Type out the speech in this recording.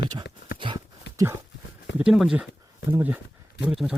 자, 뛰어. 이게 뛰는 건지 걷는 건지 모르겠지만.